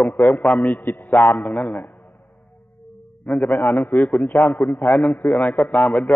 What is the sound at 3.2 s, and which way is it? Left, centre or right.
A man's voice, left.